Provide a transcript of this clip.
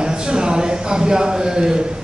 Nazionale abbia